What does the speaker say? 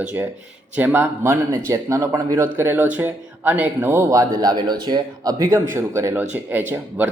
છે, જેમાં મન અને ચેતનાનો પણ વિરોધ કરેલો છે અને એક નવો વાદ લાવેલો છે, અભિગમ શરૂ કરેલો છે, એ છે.